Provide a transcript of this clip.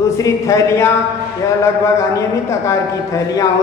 दूसरी थैलियाँ, यह लगभग अनियमित आकार की थैलियाँ।